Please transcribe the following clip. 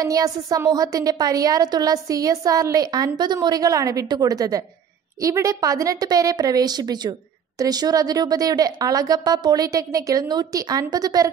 സന്യാസ സമൂഹത്തിന്റെ പരിയാരത്തുള്ള CSRലെ 50 മുറികളാണ് വിട്ടുകൊടുത്തത്. ഇവിടെ 18 പേരെ പ്രവേശിപ്പിച്ചു. തൃശൂർ അതിരൂപതയുടെ അളഗപ്പ പോളിടെക്നിക്കിൽ 150 പേർ.